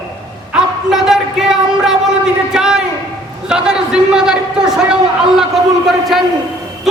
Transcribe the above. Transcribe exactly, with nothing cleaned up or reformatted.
আপনাদেরকে আমরা বলে দিতে চাই, যাদের জিম্মাদারিত্ব স্বয়ং আল্লাহ কবুল করেছেন।